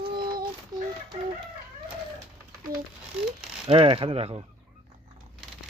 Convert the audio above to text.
হ্যাঁ, এখানে রাখো।